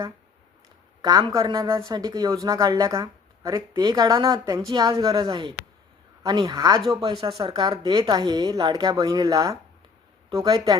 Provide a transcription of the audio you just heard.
काम करणाऱ्यांसाठी काही योजना काढल्या का? अरे ते काढा ना, त्यांची आज गरज आहे. आणि हा जो पैसा सरकार देत आहे लाडक्या बहिणीला, तो काही.